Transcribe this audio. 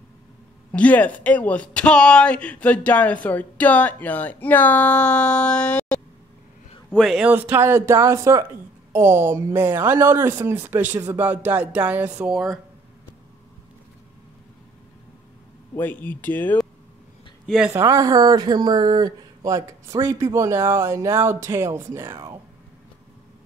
Yes, it was Ty the dinosaur. Dun, dun, dun. Wait, it was Ty the dinosaur? Oh man, I know there's something suspicious about that dinosaur. Wait, you do? Yes, I heard her murder like 3 people now, and now Tails now.